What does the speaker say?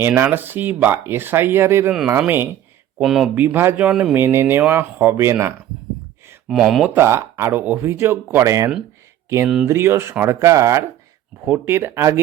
NRC বা এসআইআরের নামে কোনো বিভাজন মেনে নেওয়া হবে না। মমতা আরও অভিযোগ করেন, কেন্দ্রীয় সরকার ভোটের আগে।